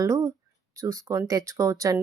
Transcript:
చూసుకొని తెచ్చుకోవచ్చండి.